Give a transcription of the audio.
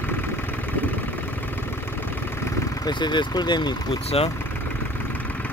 Este destul de micuță.